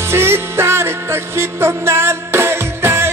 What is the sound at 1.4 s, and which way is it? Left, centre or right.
Music, right.